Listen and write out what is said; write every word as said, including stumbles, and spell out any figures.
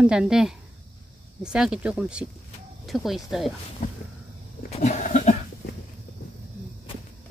혼자인데 싹이 조금씩 트고 있어요.